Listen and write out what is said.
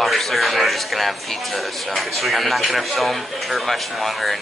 Officer, and we're just gonna have pizza, so I'm not gonna film for much longer.